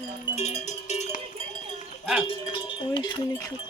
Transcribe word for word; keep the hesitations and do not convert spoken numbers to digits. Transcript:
Oy, şöyle çok.